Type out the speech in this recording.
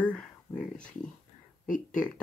Where is he? Right there.